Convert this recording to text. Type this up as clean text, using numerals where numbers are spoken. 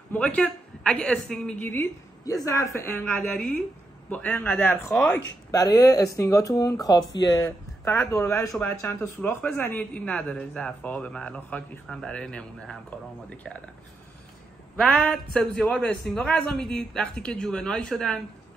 موقعی که اگه sling می‌گیرید، یه ظرف انقدری با انقدر خاک برای sling اتون کافیه. فقط دور رو باید چند تا سوراخ بزنید. این نداره ظرفا، به من الان خاک ریختم برای نمونه، همکار آماده کردن. و 3 روز یه بار به sling ا غذا می‌دید. وقتی که juvenile شدن.